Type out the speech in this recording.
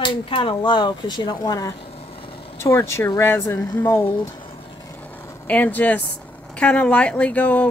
Flame kind of low because you don't want to torch your resin mold. And just kind of lightly go